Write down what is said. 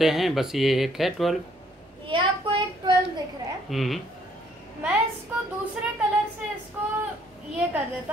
हैं, बस ये एक है 12। ये आपको एक 12 दिख रहा है। मैं इसको दूसरे कलर से इसको ये कर देता।